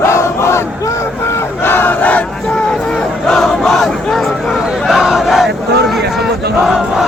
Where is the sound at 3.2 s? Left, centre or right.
Centre.